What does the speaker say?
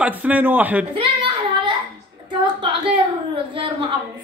2-1. 2-1 هذا توقع غير معروف.